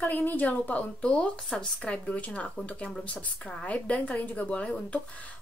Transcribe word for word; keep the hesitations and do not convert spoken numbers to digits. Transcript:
Kali ini jangan lupa untuk subscribe dulu channel aku untuk yang belum subscribe, dan kalian juga boleh untuk